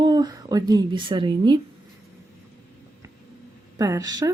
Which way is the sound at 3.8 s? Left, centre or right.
Centre.